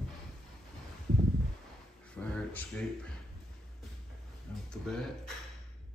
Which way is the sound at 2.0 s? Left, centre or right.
Centre.